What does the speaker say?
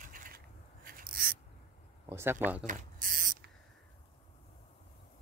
Ủa, sát bờ các bạn.